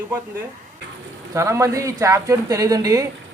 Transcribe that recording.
దిగిపోతుంది. చాలా మంది ఈ చేప చేయడం తెలియదండి.